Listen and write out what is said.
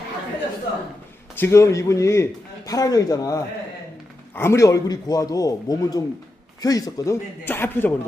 펴졌어. 지금 이분이 파란형이잖아. 아무리 얼굴이 고와도 몸은 좀 휘어 있었거든. 쫙 펴져 버린 거야.